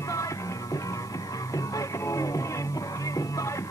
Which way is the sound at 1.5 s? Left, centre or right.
Left.